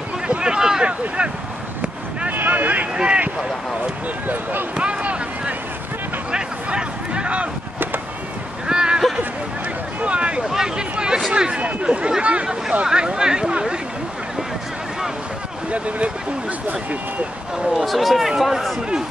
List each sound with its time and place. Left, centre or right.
0.3 s speech: centre
2.2 s a sound: right
2.9 s speech: centre
4.3 s speech: right
4.7 s a sound: right
6.3 s speech: centre
8.6 s a sound: centre
11.3 s speech: centre
15.7 s speech: right
17.7 s speech: centre